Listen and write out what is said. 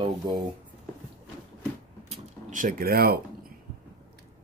Logo. Check it out.